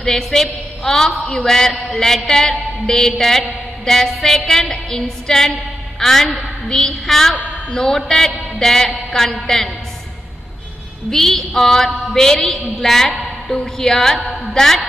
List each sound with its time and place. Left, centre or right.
0.0 s a man's voice: centre
11.1 s a man's voice: centre